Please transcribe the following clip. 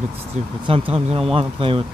It's stupid. Sometimes I don't want to play with.